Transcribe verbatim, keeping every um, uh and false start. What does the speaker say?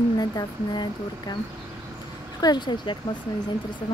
Dafne Durga. Szkoda, że wtedy się tak mocno nie zainteresowałam.